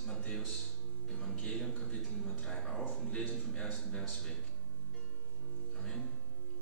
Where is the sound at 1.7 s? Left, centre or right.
Centre.